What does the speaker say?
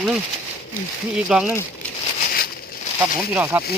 หนึ่ง มีอีกดอกหนึ่ง ครับผมพี่น้องครับ